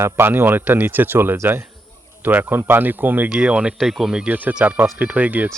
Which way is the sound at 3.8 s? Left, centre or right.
Centre.